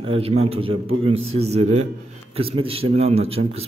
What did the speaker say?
Ercüment Hoca. Bugün sizlere kısmet işlemini anlatacağım.